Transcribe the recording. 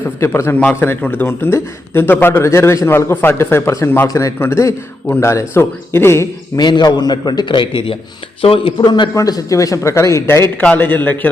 50% marks అనేటువంటిది ఉంటుంది. దీంతోపాటు రిజర్వేషన్ వాళ్ళకు 45% మార్క్స్ అనేటువంటిది ఉండాలి. సో ఇది మెయిన్గా ఉన్నటువంటి క్రైటీరియా. సో ఇప్పుడు ఉన్నటువంటి సిచ్యువేషన్ ప్రకారం ఈ డైట్ కాలేజీ.